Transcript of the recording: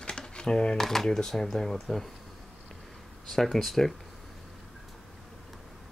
And you can do the same thing with the second stick.